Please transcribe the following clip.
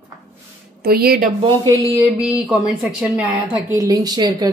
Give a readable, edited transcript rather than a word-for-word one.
तो ये डब्बों के लिए भी कमेंट सेक्शन में आया था कि लिंक शेयर कर।